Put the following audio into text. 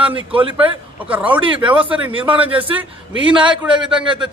కోల్పోయి ఒక రౌడీ వ్యవస్థని నిర్మాణం చేసి మీ నాయకుడు ఏ విధంగా అయితే